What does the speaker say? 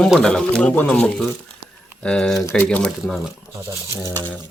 കൂമ്പുണ്ടല്ലോ, കൂമ്പ് നമുക്ക് കഴിക്കാൻ പറ്റുന്നതാണ്.